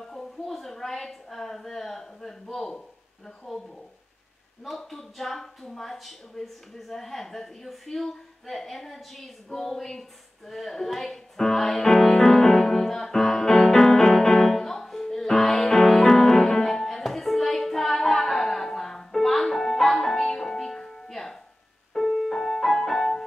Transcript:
Composer write the bow, the whole bow, not to jump too much with the hand, that you feel the energy is going like you know, and it is like ta-ra-ra-ra-ra, one big, yeah.